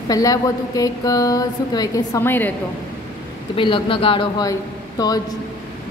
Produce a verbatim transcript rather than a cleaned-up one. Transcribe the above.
પહેલાં એવું હતું કે એક શું કહેવાય કે સમય રહેતો કે ભાઈ લગ્નગાળો હોય તો જ.